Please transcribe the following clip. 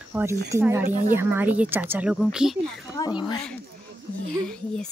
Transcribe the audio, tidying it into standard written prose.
और ये तीन गाड़ियाँ, ये हमारी, ये चाचा लोगों की, और ये।